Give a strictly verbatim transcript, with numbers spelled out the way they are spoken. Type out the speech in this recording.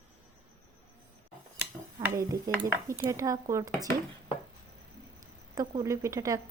আর এদিকে যে পিঠেটা করছি, তো কুলি পিঠাটা।